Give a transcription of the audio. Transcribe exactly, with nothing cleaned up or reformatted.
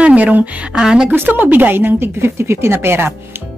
Merong uh, naggusto magbigay ng tig fifty fifty na pera.